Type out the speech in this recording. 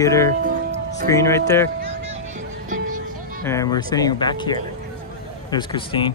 Theater screen right there. And we're sitting back here. There's Christine.